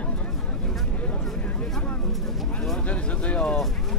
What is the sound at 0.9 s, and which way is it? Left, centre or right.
Vehicle, left.